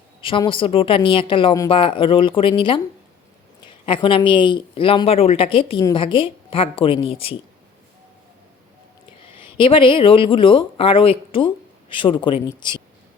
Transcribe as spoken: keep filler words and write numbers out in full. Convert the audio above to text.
সমস্ত ডোটা নিয়ে একটা লম্বা রোল করে নিলাম। এখন আমি এই লম্বা রোলটাকে তিন ভাগে ভাগ করে নিয়েছি। এবারে রোলগুলো আরও একটু সরু করে নিচ্ছি।